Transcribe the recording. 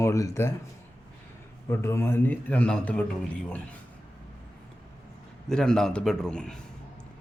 മുകളിലത്തെ ബെഡ്റൂം. ഇനി രണ്ടാമത്തെ ബെഡ്റൂമിലേക്ക് പോകണം. ഇത് രണ്ടാമത്തെ ബെഡ്റൂം.